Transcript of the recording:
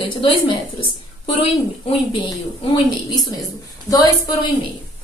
2 metros por 1,5, 1,5, isso mesmo, 2 por 1,5.